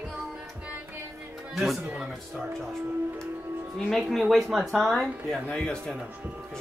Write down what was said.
This is the one I meant to start, Joshua. You making me waste my time? Yeah, now you gotta stand up.